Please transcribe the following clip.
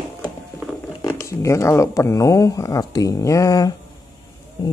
Sehingga kalau penuh artinya.